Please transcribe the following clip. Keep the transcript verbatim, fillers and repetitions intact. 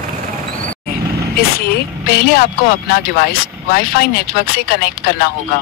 इसलिए पहले आपको अपना device wifi network से कनेक्ट करना होगा।